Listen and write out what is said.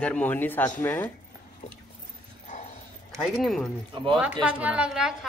इधर मोहनी साथ में है, खाएगी नहीं मोहनी? बहुत बढ़िया लग रहा है।